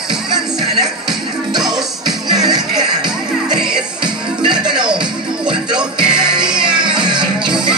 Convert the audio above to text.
Manzana, 2, naranja, 3, plátano, 4, sandía.